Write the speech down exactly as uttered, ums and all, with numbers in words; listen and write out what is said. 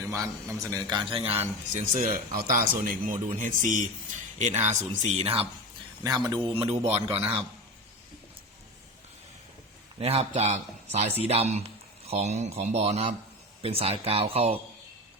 มานำเสนอการใช้งานเซ็นเซอร์ Ultrasonic Module HC เอส อาร์ ศูนย์ สี่ นะครับนะครับมาดูมาดูบอร์ดก่อนนะครับ นะครับจากสายสีดำของของบอร์ดนะครับ เป็นสายกาวเข้า